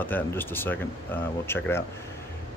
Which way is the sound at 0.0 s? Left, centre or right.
Centre.